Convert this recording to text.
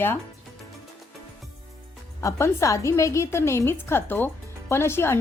आपण साधी मॅगी तर नेहमीच खातो, पण अशी.